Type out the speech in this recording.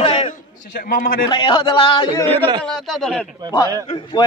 Mah, mah, đen.